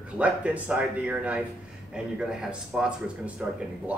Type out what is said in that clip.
Collect inside the AirKnife, and you're going to have spots where it's going to start getting blocked.